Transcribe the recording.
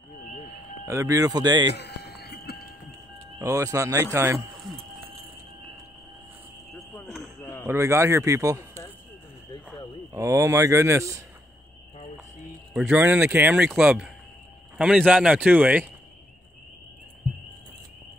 Another beautiful day. Oh, it's not nighttime. What do we got here, people? Oh my goodness. We're joining the Camry Club. How many is that now? Two, eh?